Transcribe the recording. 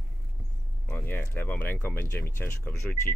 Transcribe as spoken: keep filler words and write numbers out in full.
O nie, lewą ręką będzie mi ciężko wrzucić.